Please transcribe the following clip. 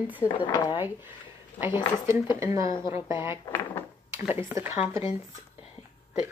Into the bag. I guess this didn't fit in the little bag, but it's the Confidence, the